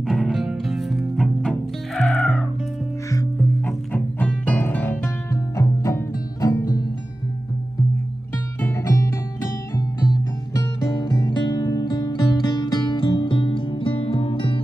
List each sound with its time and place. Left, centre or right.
0.0 s music: centre
8.6 s music: centre